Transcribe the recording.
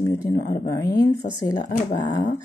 142.4.